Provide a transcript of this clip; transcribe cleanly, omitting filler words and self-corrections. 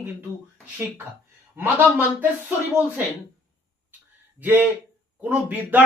কিন্তু শিক্ষা। Madame Montessori বলছেন যে কোনো বিদ্যার